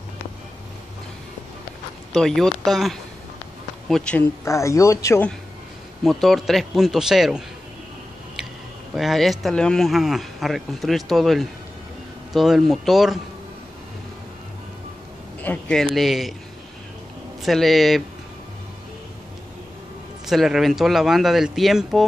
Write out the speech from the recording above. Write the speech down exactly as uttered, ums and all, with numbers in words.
Toyota ochenta y ocho, motor tres punto cero. Pues a esta le vamos a, a reconstruir todo el, todo el motor, porque le, se le, se le reventó la banda del tiempo.